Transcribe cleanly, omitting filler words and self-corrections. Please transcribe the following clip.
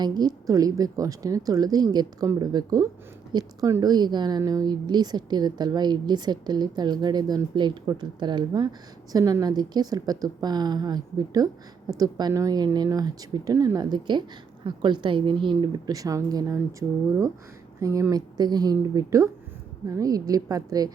ತೊಳಿಬೇಕು ಅಷ್ಟೇ. ತೊಳೆದು ಹಿಂಗೆ ಎತ್ಕೊಂಡ್ಬಿಡ್ಬೇಕು. ಎತ್ಕೊಂಡು ಈಗ ನಾನು ಇಡ್ಲಿ ಸೆಟ್ ಇರುತ್ತಲ್ವ, ಇಡ್ಲಿ ಸೆಟ್ಟಲ್ಲಿ ಕೆಳಗಡೆದೊಂದು ಪ್ಲೇಟ್ ಕೊಟ್ಟಿರ್ತಾರಲ್ವ, ಸೊ ನಾನು ಅದಕ್ಕೆ ಸ್ವಲ್ಪ ತುಪ್ಪ ಹಾಕಿಬಿಟ್ಟು, ಆ ತುಪ್ಪನೋ ಎಣ್ಣೆನೋ ಹಚ್ಚಿಬಿಟ್ಟು ನಾನು ಅದಕ್ಕೆ ಹಾಕ್ಕೊಳ್ತಾ ಇದ್ದೀನಿ. ಹಿಂಡಿಬಿಟ್ಟು ಶಾವಿಗೆನ ಒಂಚೂರು ಹಾಗೆ ಮೆತ್ತಗೆ ಹಿಂಡಿಬಿಟ್ಟು ನಾನು ಇಡ್ಲಿ ಪಾತ್ರೆ.